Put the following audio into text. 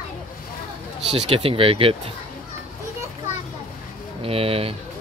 She's getting very good. Yeah.